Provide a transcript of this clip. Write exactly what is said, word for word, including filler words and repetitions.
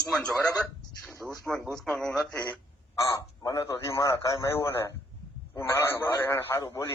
દુશ્મન છો, બરાબર? દુશ્મન દુશ્મન હું નથી. હા. મને તો જે મારા કાયમ આવ્યો ને એ મારા મારે એને સારું બોલી.